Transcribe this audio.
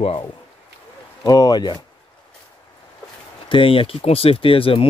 Olha, tem aqui com certeza.